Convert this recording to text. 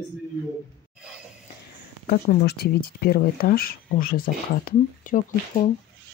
Как вы можете видеть, первый этаж уже закатан, теплый пол.